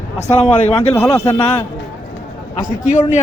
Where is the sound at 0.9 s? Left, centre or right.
Centre.